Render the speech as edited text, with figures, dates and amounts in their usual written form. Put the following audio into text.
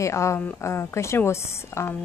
A question was